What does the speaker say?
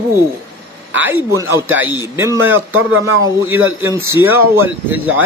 عيب أو تعييب مما يضطر معه إلى الانصياع والإذعان.